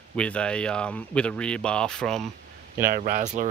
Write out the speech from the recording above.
with a rear bar from, you know, Raslarr